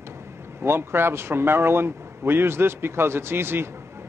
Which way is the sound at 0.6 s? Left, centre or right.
Right.